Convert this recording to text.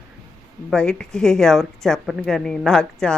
బయటికి ఎవరికి చెప్పను కానీ నాకు చాలా.